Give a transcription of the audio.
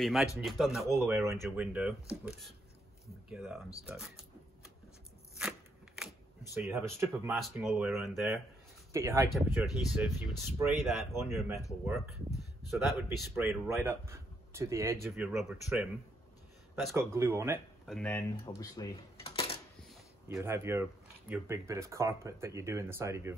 Imagine you've done that all the way around your window. Whoops, get that unstuck. So you have a strip of masking all the way around there. Get your high temperature adhesive, you would spray that on your metalwork. So that would be sprayed right up to the edge of your rubber trim. That's got glue on it, and then obviously you'd have your big bit of carpet that you do in the side of your